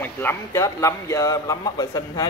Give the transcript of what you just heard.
Mày lắm chết lắm dơ lắm mất vệ sinh thế.